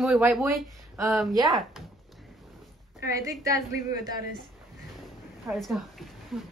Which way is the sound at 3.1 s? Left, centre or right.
Centre.